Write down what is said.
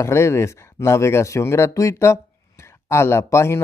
Redes, navegación gratuita a la página.